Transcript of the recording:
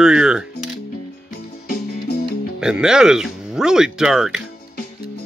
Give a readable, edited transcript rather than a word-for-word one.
And that is really dark.